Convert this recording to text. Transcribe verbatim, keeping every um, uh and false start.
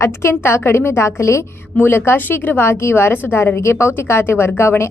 ಅತ್ಯಂತ ಕಡಿಮೆ ದಾಖಲೆ ಮೂಲಕ ಶೀಘ್ರವಾಗಿ ವಾರಸುದಾರರಿಗೆ ಪೌತಿ ಖಾತೆ ವರ್ಗಾವಣೆ.